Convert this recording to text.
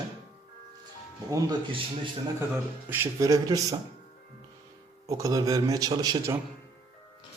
Bu 10 dakika içinde işte ne kadar ışık verebilirsem o kadar vermeye çalışacağım.